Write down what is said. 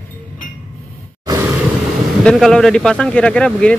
Dan kalau udah dipasang kira-kira begini.